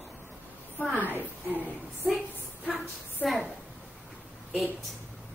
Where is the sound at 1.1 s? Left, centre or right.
Right.